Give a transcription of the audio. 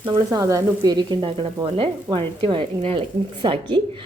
നമ്മൾ സാധാരണ ഉപ്പേരിക്ക് ഉണ്ടാക്കണ പോലെ വഴറ്റി ഇങ്ങനെ മിക്സാക്കി.